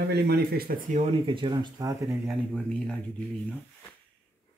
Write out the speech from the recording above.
Le manifestazioni che c'erano state negli anni 2000 giù di lì, no?